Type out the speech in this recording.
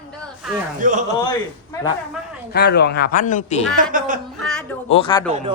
เด้อค่ะ อิหยัง โอ้ย ละค่าดอง5,000หนึ่งติ ค่าดมค่าดม โอ้ค่าดม